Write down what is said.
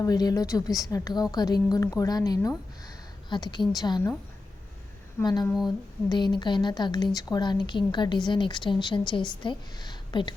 వీడియోలో చూపిస్తున్నట్టుగా ఒక రింగును కూడా నేను అతికించాను. మనము దేనికైనా తగిలించుకోవడానికి ఇంకా డిజైన్ ఎక్స్టెన్షన్ చేస్తే పెట్టు.